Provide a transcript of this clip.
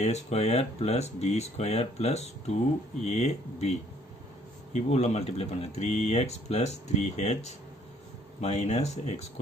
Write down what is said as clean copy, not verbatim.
A square plus b square plus 2ab. இப்போ உள்ள multiply பண்ணுங்கள். 3x plus 3h minus x.